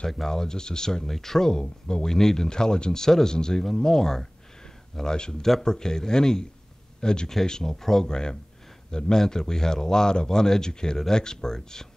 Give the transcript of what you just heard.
Technologists is certainly true, but we need intelligent citizens even more. And I should deprecate any educational program that meant that we had a lot of uneducated experts.